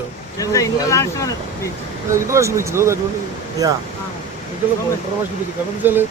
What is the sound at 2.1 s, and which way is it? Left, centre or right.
Speech, centre.